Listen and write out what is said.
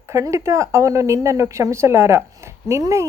ಖಂಡಿತ ಅವನು ನಿನ್ನನ್ನು ಕ್ಷಮಿಸಲಾರ. ನಿನ್ನ.